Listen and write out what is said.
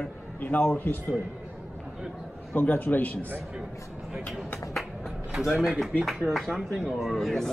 In our history. Good. Congratulations. Thank you. Thank you. Should I make a picture or something, or? Yes.